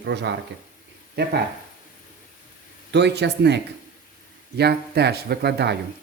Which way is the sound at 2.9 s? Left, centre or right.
Right.